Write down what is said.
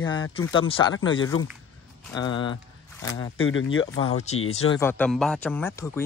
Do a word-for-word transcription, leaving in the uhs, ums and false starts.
À, trung tâm xã Đắk Nờ Rung, à, à, từ đường nhựa vào chỉ rơi vào tầm ba trăm mét thôi quý.